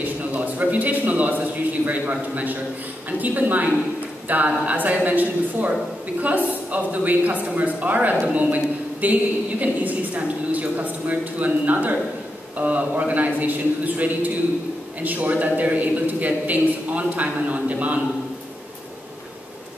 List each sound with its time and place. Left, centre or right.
0.0 s a man's voice: right